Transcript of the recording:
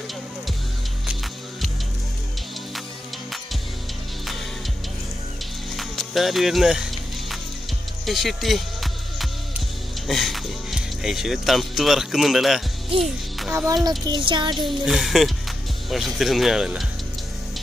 ആര് വരുന്നേ? ഐഷുട്ടി, ഐഷു തണുത്ത് പറക്കുന്നുണ്ടല്ലേ? വെള്ളത്തിൽ ചാടുന്നു. വെള്ളത്തിലൊന്നും ചാടല്ല.